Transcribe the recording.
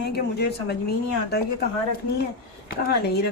हैं कि मुझे समझ में ही नहीं आता है कि कहाँ रखनी है कहाँ नहीं रखनी।